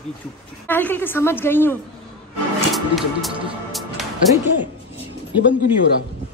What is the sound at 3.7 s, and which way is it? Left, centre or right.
Music, centre.